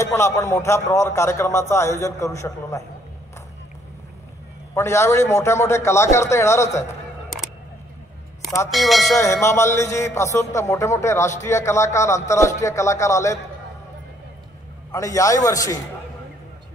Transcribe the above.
पण आपण मोठ्या प्रमाणावर कार्यक्रमाचं आयोजन करू शकलो नाही. पण यावेळी मोठे मोठे कलाकार तर येणारच आहेत. सातही वर्ष हेमा मालिनीजी पासून तर मोठे मोठे राष्ट्रीय कलाकार, आंतरराष्ट्रीय कलाकार आलेत आणि याही वर्षी.